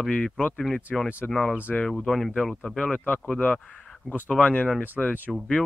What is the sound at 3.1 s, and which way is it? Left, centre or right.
Speech, left.